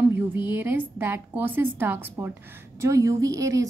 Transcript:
UVA rays that causes dark spot. जो UVA rays.